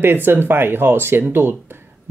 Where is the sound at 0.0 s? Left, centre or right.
Right.